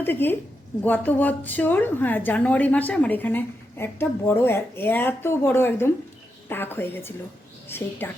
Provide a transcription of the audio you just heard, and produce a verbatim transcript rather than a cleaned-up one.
কি গত বছর, হ্যাঁ, জানুয়ারি মাসে আমার এখানে একটা বড়, এত বড় একদম টাক হয়ে গেছিলো। সেই টাক।